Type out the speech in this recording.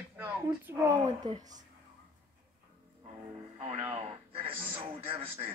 What's wrong with this? Oh no. That is so devastating.